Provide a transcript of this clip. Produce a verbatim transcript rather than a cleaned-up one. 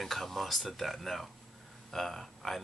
I think I mastered that now. Uh, I.